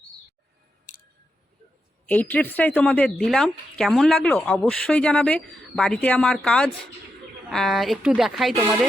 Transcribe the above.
এই ট্রিপসটাই তোমাদের দিলাম, কেমন লাগলো অবশ্যই জানাবে। বাড়িতে আমার কাজ একটু দেখাই তোমাদের।